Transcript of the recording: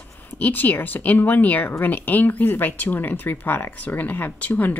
Each year, so in 1 year, we're going to increase it by 203 products. So we're going to have